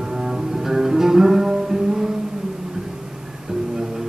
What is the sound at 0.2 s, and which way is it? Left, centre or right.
Music, centre.